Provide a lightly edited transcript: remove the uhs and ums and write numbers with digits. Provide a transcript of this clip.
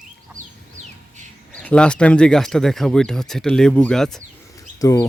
Last time যে গাছটা দেখাবো এটা হচ্ছে একটা লেবু গাছ। তো।